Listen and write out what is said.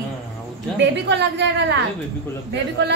Baby को लग जाएगा लाल। बेबी को लग। बेबी को।